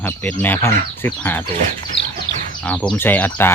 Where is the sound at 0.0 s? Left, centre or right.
Centre.